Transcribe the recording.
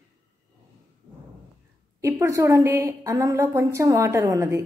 ఇప్పుడు చూడండి, అన్నంలో కొంచెం వాటర్ ఉన్నది.